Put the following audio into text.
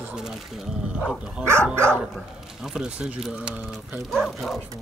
Like the, I think the heart guard. I'm finna send you the papers for.